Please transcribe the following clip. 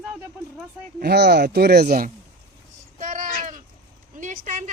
जाऊ द्या, पण रसा एक. हा, तुऱ्याचा. तर नेक्स्ट टाइम.